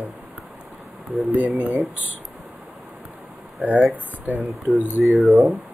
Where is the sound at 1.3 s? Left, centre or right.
Right.